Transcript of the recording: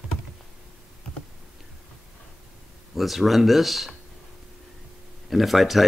Let's run this. And if I type